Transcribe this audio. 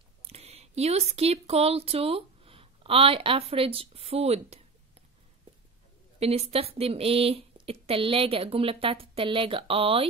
Use keep cool to I a fridge food. بنستخدم إيه؟ التلاجة. الجملة بتاعت التلاجة I.